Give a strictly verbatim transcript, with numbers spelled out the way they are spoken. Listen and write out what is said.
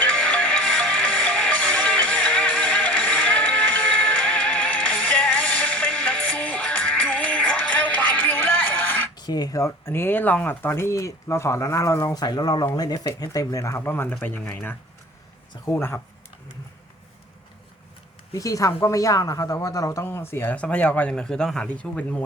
ไอ้แดงมันเป็นนักสู้ดูของแถวบาทเดียวและ โอเคเราอันนี้ลองแบบตอนที่เราถอดแล้วนะ เราลองใส่แล้วเราลองเล่นเอฟเฟกต์ให้เต็มเลยนะครับ ว่ามันจะเป็นยังไงนะ สักครู่นะครับ วิธีทำก็ไม่ยากนะครับ แต่ว่าเราต้องเสียทรัพยากรอย่างหนึ่งคือต้องหาทิชชู่เป็นม้วน